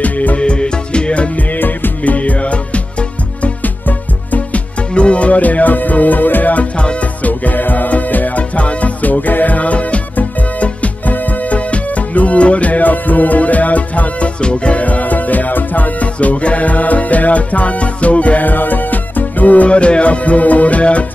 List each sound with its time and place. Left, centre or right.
0.0 s music: left
0.4 s music: left
3.6 s music: left
4.9 s music: left
14.4 s music: left